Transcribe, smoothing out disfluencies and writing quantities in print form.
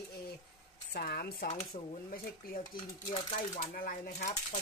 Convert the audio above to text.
320 ไม่ใช่เกลียวจีนเกลียวไต้หวันอะไรนะครับ